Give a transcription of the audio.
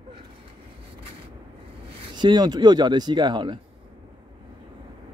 先用右脚的膝盖好了。